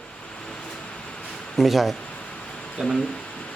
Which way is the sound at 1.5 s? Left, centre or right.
Centre.